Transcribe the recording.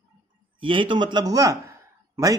यही तो मतलब हुआ भाई।